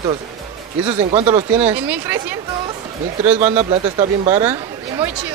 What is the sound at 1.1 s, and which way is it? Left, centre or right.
Speech, right.